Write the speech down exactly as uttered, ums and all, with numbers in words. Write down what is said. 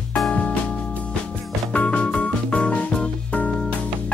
(no speech)